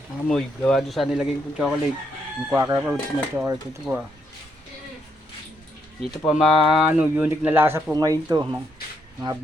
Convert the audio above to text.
Amoy, gawa doon sa nilagay ko chocolate. Yung Quaker Oats na chocolate ito po ah. Dito po unique na lasa po ngayon to. Mga